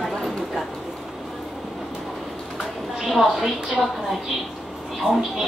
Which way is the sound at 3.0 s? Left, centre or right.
Centre.